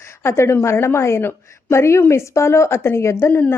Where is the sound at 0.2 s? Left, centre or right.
Left.